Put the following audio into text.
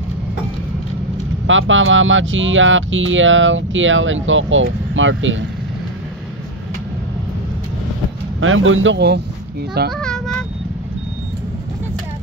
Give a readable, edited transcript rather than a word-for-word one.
Papa, Mama, Chia, Kiel, Kiel, and Coco, Martin. Ayun, bundok oh. Kita. Papa, Mama.